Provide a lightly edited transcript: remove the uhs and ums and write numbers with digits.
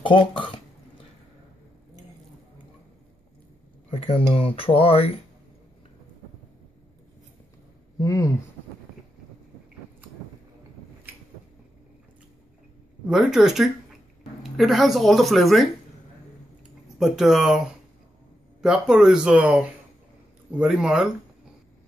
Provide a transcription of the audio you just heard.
Coke. I can try. Very tasty. It has all the flavoring, but pepper is very mild.